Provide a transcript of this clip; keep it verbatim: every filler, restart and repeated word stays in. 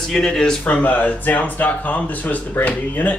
This unit is from uh, zZounds dot com. This was the brand new unit.